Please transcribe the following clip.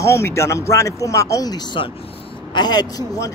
Homie done. I'm grinding for my only son. I had 200.